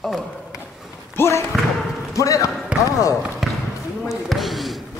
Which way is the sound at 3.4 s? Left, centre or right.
Centre.